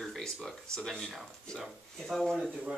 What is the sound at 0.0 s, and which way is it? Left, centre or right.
Speech, centre.